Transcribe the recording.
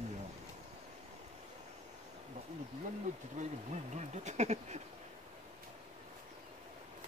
막 물.